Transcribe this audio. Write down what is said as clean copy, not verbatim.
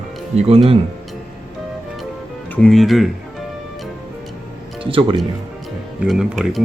이거는 종이를 찢어버리네요. 네, 이거는 버리고.